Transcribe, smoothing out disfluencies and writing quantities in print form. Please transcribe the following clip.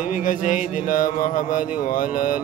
سيدنا محمد وعلى.